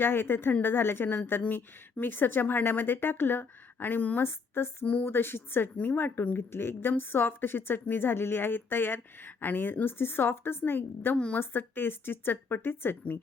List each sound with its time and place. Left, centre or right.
0.0 s speech: left
4.2 s speech: left